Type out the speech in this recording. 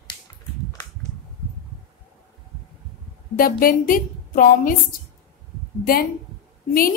The Bandit promised. Then many.